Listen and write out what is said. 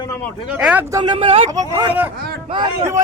একদম নামবে না।